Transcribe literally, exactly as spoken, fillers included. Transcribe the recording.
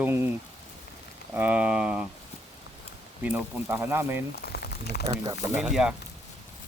Yung ah, pinupuntahan namin, kami magpamilya.